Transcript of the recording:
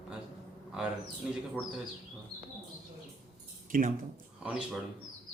আর নিজেকে পড়তে হয়েছে। কি নাম তোমার? অনিশ বাড়ুই।